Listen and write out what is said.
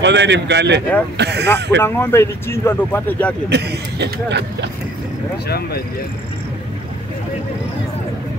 Kwanza ni mkale. Kuna ng'ombe ilichinjwa ndio upate jacket. Shamba ilienda.